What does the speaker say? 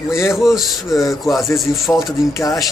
Erros, às vezes em falta de encaixe.